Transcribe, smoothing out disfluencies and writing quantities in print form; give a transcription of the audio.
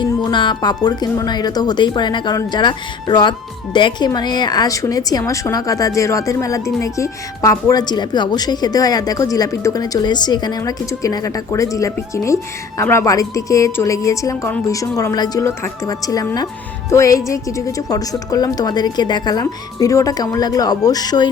কিনবো না, পাঁপড় কিনবো না, এটা তো হতেই পারে না। কারণ যারা রথ দেখে মানে আর শুনেছি আমার শোনা কথা যে রথের মেলার দিন নাকি পাঁপড় আর জিলাপি অবশ্যই খেতে হয়। আর দেখো জিলাপির দোকানে চলে এসেছি, এখানে আমরা কিছু কেনাকাটা করে জিলাপি কিনেই আমরা বাড়ির দিকে চলে গিয়েছিলাম, কারণ ভীষণ গরম লাগছিল, থাকতে পারছিলাম না। তো এই যে কিছু কিছু ফটোশ্যুট করলাম, তোমাদেরকে দেখালাম। ভিডিওটা কেমন লাগলো অবশ্যই।